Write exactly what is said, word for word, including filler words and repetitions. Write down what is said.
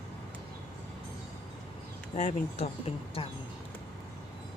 ได้เป็นกอบเป็นกำ